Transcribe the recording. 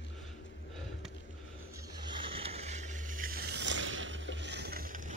(no speech)